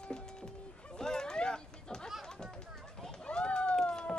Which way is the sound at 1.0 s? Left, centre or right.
Centre.